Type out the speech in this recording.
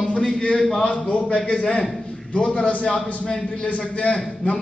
Company के पास दो package हैं, दो तरह से आप इसमें एंट्री ले सकते हैं।